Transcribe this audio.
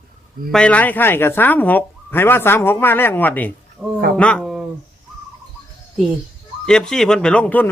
ไปหลายค่ายก็36ให้ว่า36มาแรงงวดนี่ โอ้ เนาะ ตี FC เพิ่นไปลงทุน